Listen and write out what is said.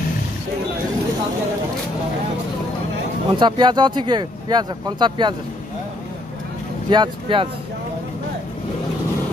କଞ୍ଚା ପିଆଜ ଅଛି କି? ପିଆଜ, କଞ୍ଚା ପିଆଜ, ପିଆଜ, ପିଆଜ।